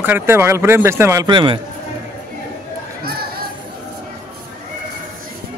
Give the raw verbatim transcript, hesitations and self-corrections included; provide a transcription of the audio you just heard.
खरीदते हैं भागलपुर में, बेचते हैं भागलपुर में।